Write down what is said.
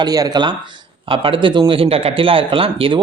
இருக்கலாம், படுத்து தூங்குகின்ற கட்டிலாக இருக்கலாம், எதுவோ.